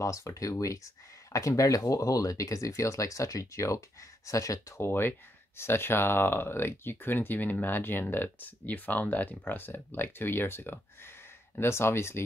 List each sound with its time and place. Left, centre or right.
0.0 s speech: left
4.8 s speech: left